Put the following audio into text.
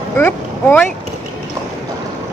อึ๊บโอ้ย